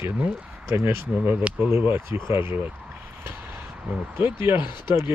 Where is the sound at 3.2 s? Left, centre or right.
Right.